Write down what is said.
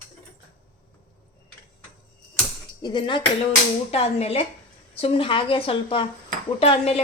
ಇದನ್ನು ಕೆಲವರು ಊಟ ಆದಮೇಲೆ ಸುಮ್ಮನೆ ಹಾಗೆ ಸ್ವಲ್ಪ ಊಟ ಆದಮೇಲೆ.